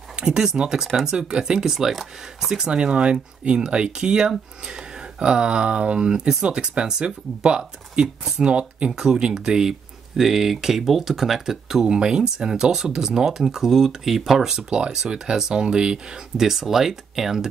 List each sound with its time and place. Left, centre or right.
0.1 s speech: centre
1.1 s speech: centre
2.5 s speech: centre